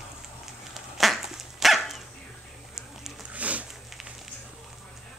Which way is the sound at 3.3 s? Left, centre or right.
Right.